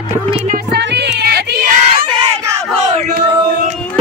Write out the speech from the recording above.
তুমি নাচনী এতিয়া যে গাভৰু।